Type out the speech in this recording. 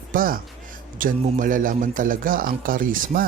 Pa. Diyan mo malalaman talaga ang karisma.